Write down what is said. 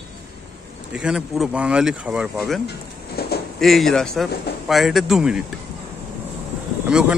এখানে পুরো বাঙালি খাবার পাবেন। এই রাস্তার পায়ে হেঁটে 2 মিনিট। আমি ওখানে।